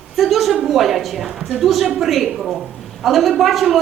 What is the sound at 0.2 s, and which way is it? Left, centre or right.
A woman's voice, centre.